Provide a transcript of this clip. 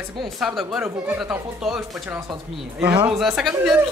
Bom, sábado agora eu vou contratar um fotógrafo pra tirar umas fotos minhas. Aí eu já vou usar essa camiseta.